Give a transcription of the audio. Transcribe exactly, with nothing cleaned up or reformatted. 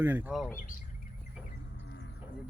Organic. हो.